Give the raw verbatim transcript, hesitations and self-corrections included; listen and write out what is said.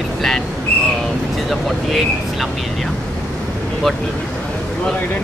Plan, uh, which is a forty-eight slum area. But